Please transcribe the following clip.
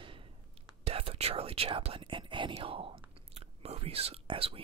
Death of Charlie Chaplin and Annie Hall. Movies as We